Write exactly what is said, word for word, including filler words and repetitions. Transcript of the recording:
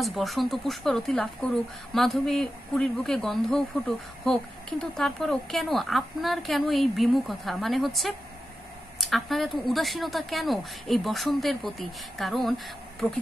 বসন্ত পুষ্পরতি লাভ করুক, মাধবী কুড়ির বুকে গন্ধও ফুটুক হোক, কিন্তু তারপরেও কেন আপনার কেন এই বিমুখতা, মানে হচ্ছে আপনার এত উদাসীনতা কেন এই বসন্তের প্রতি? কারণ প্রকৃতি।